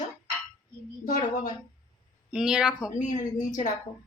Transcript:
ধরো বাবা, নিয়ে রাখো, নিচে রাখো।